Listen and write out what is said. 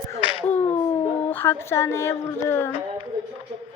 Oo, hapishaneye vurdum. Hayatı da çok çok.